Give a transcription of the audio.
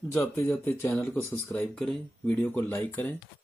जाते जाते चैनल को सब्सक्राइब करें, वीडियो को लाइक करें।